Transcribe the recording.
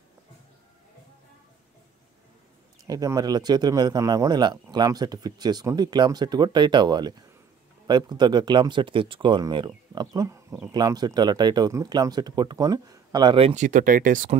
అయితే మరి ఇలా చేతుల మీద కన్నా కూడా ఇలా clamp set fit చేసుకుంటే ఈ క్లాంప్ సెట్ కూడా టైట్ అవ్వాలి. పైపుకు తగ్గ క్లాంప్ సెట్ తెచ్చుకోవాలి మీరు. అప్పుడు క్లాంప్ సెట్ అలా టైట్ అవుతుంది. క్లాంప్ సెట్ పట్టుకొని అలా రెంచీతో టైట్ వేసుకుంటే.